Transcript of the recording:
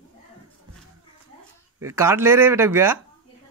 काट ले रे बेटा गया।